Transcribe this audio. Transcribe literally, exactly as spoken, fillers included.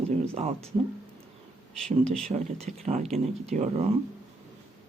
Alıyoruz altını. Şimdi şöyle tekrar gene gidiyorum.